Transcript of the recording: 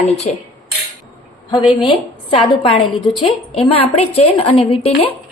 છે. હવે મેં સાદું પાણી લીધું છે, એમાં આપણે ચેન અને વીંટીને.